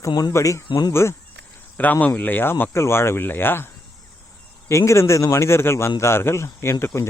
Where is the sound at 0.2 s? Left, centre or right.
Left.